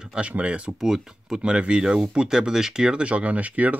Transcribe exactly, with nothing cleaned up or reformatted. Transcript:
Acho que merece. O puto. Puto maravilha. O puto é da esquerda, joga na esquerda.